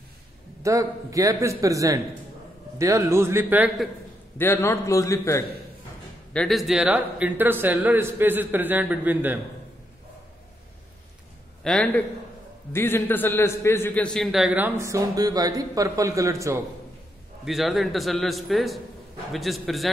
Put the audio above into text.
The gap is present. They are loosely packed, they are not closely packed. That is, there are intercellular spaces present between them. And these intercellular space you can see in diagram shown to you by the purple colored chalk. These are the intercellular space which is present.